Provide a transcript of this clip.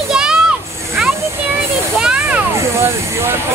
Again! I can do it again! You want to?